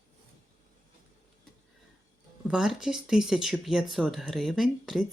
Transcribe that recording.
Вартість 1500 гривень.